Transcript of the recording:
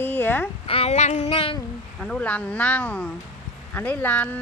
ហ៎? អាឡានណាំង។ អានោះឡានណាំង អានេះឡាន។